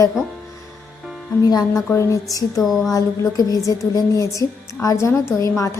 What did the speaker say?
দেখো আমি রান্না করে নিচ্ছি, তো আলুগুলোকে ভেজে তুলে নিয়েছি। আর জানো তো এই মাথা।